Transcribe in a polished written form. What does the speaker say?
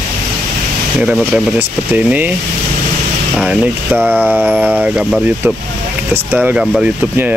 Ini remote-remote-nya seperti ini. Nah, ini kita gambar YouTube, kita style gambar YouTube-nya ya.